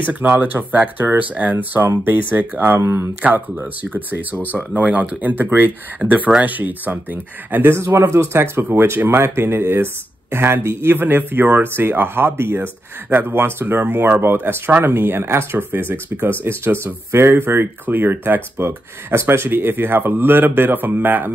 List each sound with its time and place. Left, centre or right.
0.0 s speech: right
3.5 s speech: right
6.0 s speech: right
7.7 s speech: right